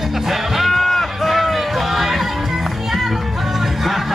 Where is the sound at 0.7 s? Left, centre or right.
Centre.